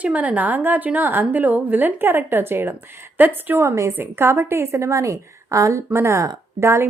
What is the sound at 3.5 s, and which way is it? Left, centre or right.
Speech, right.